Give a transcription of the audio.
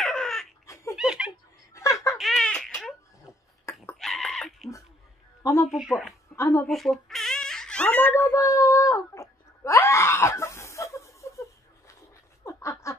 아마 뽀뽀, 아마 뽀뽀, 아마 뽀뽀.